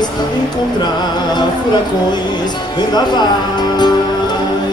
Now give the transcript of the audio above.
Encontrar furacões, vendavais.